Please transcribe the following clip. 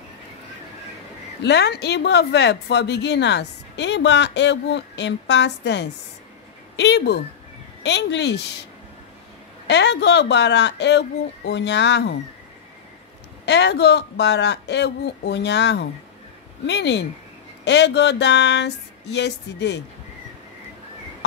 Learn Igbo verb for beginners. Ịgba egwu in past tense. Igbo, English. Ego gbara egwu ụnyaahụ. Ego gbara egwu ụnyaahụ. Meaning, Ego danced yesterday.